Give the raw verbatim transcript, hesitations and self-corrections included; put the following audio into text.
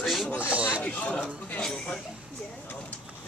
Oh, okay.